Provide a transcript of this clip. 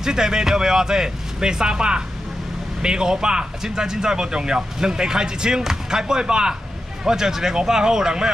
这块卖著卖偌济？卖300，卖500，凊彩凊彩无重要。两块开1000，开800，我招一个500块有人欲。